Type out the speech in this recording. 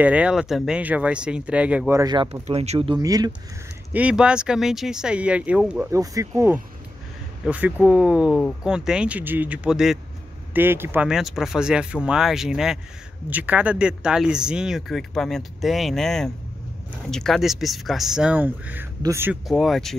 Perella também já vai ser entregue agora já para o plantio do milho. E basicamente é isso aí. Eu fico contente de poder ter equipamentos para fazer a filmagem, né? De cada detalhezinho que o equipamento tem, né? De cada especificação, do chicote,